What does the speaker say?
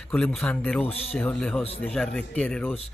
Con le mutande rosse, con le cose, le giarrettiere rosse.